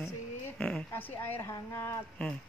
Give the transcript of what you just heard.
Kasih air hangat.